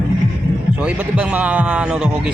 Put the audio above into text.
So iba't ibang mga ano to, hugis.